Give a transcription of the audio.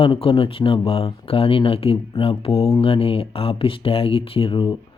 అనుకొని వచ్చిన బా, కానీ నాకు పోగానే ఆఫీస్ ట్యాగ్ ఇచ్చిర్రు.